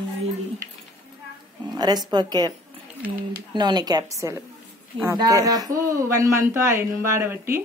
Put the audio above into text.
ఇది రెస్పోకేర్ నూనె క్యాప్సూల్. దాదాపు 1 మంత్ ఆయన వాడబట్టి.